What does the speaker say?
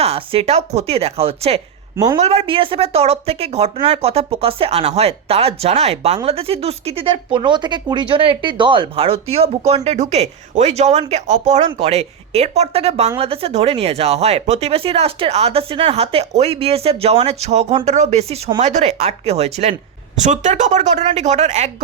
সেটাও খতিয়ে দেখা হচ্ছে। মঙ্গলবার বিএসএফ এর তরফ থেকে ঘটনার কথা প্রকাশ্যে আনা হয়। তারা জানায়, বাংলাদেশি দুষ্কৃতীদের 15 থেকে 20 জনের একটি দল ভারতীয় ভূখণ্ডে ঢুকে ওই জওয়ানকে অপহরণ করে। এরপর তাকে বাংলাদেশে ধরে নিয়ে যাওয়া হয়। প্রতিবেশী রাষ্ট্রের আধা সেনার হাতে ওই বিএসএফ জওয়ানের 6 ঘন্টারও বেশি সময় ধরে আটকে হয়েছিলেন। সূত্রের খবর, ঘটনাটি ঘটার এক